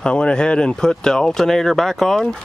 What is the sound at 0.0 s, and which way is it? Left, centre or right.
Speech, centre.